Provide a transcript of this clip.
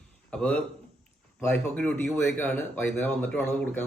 അപ്പോൾ വൈഫൊക്കെ ഡ്യൂട്ടിക്ക് പോയേക്കാണ്. വൈകുന്നേരം വന്നിട്ട് വേണം അത് കൊടുക്കാൻ.